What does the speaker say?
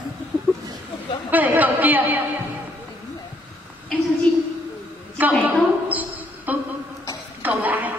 Về cậu kia. Em chào chị. Cậu tốt. Cậu là ai?